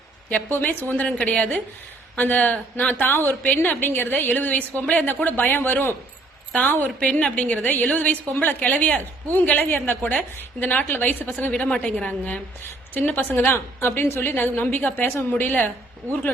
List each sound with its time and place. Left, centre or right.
0.3 s a woman's voice: left